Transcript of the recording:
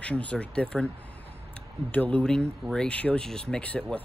There's different diluting ratios. You just mix it with